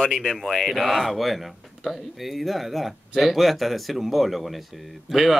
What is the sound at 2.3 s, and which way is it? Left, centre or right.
Speech, centre.